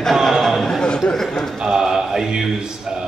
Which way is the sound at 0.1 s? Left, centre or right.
Centre.